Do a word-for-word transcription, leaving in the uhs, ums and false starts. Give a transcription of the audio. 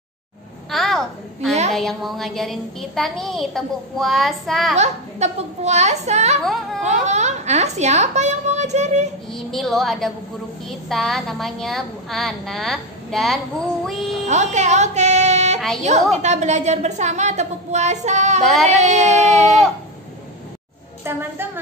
Al, ya? Ada yang mau ngajarin kita nih tepuk puasa. Wah, tepuk puasa? Oh, oh. Ah, siapa yang mau ngajarin? Ini loh ada bu guru kita, namanya Bu Ana dan Bu Wi. Oke, oke. Ayo. Yuk kita belajar bersama tepuk puasa. Bareng yuk. Teman-teman.